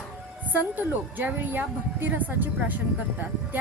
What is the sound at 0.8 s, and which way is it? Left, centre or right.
Speech, right.